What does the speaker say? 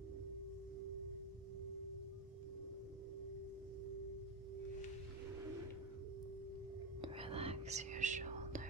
Relax your shoulders.